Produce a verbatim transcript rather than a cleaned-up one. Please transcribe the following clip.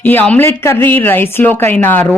ఈ omelette curry రైస్లోకైనా.